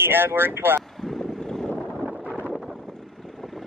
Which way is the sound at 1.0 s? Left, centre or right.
Centre.